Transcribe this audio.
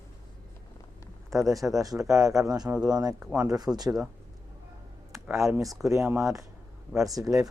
তাদের সাথে আসলে কাটানোর সময়গুলো অনেক ওয়ান্ডারফুল ছিল। আর মিস করি আমার ভার্সিটি লাইফ।